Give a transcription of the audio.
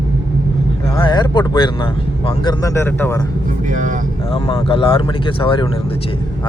நான் ஏர்போர்ட் போயிருந்தேன், அங்கேருந்து தான் டேரெக்டாக வரேன். அப்படியா? ஆமாம், காலைல 6 மணிக்கே சவாரி ஒன்று இருந்துச்சு.